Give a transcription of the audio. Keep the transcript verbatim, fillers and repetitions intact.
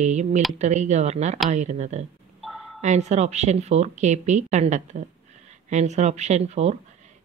Military governor ആയിരുന്നത്? Answer option four K P Kandath. Answer option four.